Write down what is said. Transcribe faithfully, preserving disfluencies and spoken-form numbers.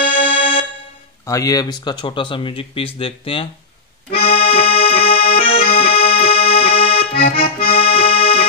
आइए अब इसका छोटा सा म्यूजिक पीस देखते हैं।